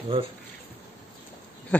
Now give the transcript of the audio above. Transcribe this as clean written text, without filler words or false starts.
Dur.